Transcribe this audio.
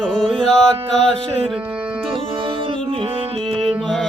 আকাশের দূর নীলিমা।